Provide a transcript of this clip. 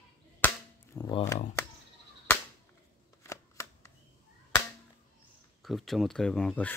Wow, খুব চমৎকার এবং আকর্ষণীয়।